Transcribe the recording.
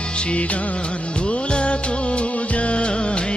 সে গান ভোলা তো যায়।